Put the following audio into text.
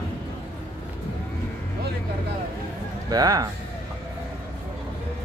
No de cargada. ¿Verdad?